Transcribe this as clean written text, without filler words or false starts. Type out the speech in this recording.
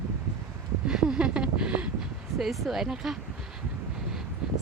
สวยๆนะคะ